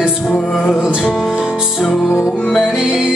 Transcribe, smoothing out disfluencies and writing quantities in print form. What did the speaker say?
This world, so many.